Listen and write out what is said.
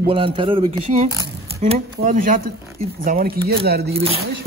بلندتره رو بکشین، اینه باز می‌شه. حتی زمانی که یه ذره دیگه بریزش.